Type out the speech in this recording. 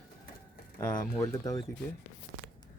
মোবাইলটা দাও এদিকে।